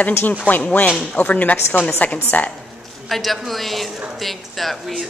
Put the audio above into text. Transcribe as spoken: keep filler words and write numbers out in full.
seventeen-point win over New Mexico in the second set? I definitely think that we